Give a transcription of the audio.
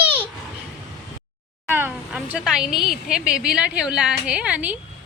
आमच्या ताईनी इथे बेबीला ठेवलं आहे आणि.